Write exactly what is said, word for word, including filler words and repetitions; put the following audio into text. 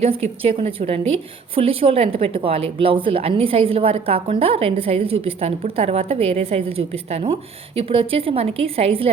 Skip చేయకుండా చూడండి. Full shoulder ఎంత పెట్టుకోవాలి బ్లౌజులు అన్ని సైజుల వారికి కాకుండా రెండు సైజులు చూపిస్తాను ఇప్పుడు, తర్వాత వేరే సైజులు చూపిస్తాను. ఇప్పుడు వచ్చేసి మనకి సైజులు.